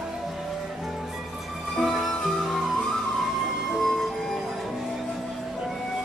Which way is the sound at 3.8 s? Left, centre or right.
Centre.